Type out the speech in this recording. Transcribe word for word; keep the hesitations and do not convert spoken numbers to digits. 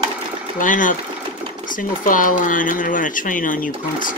Line up. Single file line. I'm gonna run a train on you punks.